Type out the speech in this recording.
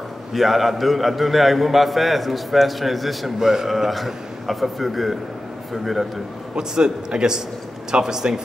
Yeah, I do now. It went by fast. It was a fast transition, but I feel good. I feel good out there. What's the, I guess, toughest thing